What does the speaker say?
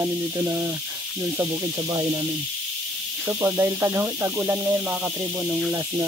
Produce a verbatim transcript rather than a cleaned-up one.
Dito na dun sa bukid sa bahay namin. So po, dahil tag tag-ulan ngayon mga katribo, nung last na.